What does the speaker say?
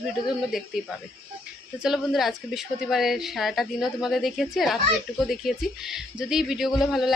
Video তোমরা দেখতেই পাবে। তো চলো বন্ধুরা, আজকে বৃহস্পতিবারের সারাটা দিনও তোমাদের দেখিয়েছি, রাত্রে একটুকু দেখিয়েছি। যদি এই ভিডিওগুলো ভালো